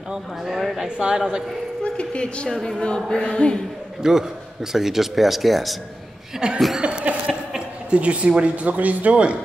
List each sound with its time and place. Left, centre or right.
0.1 s speech: centre
0.7 s a man's voice: centre
1.8 s a woman's voice: left
3.1 s a sound: centre
4.0 s a man's voice: centre
6.4 s a man's voice: centre
6.8 s chuckle: right
8.4 s speech: right